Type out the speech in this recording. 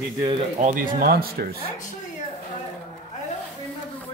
He did all these monsters. Actually, I don't remember.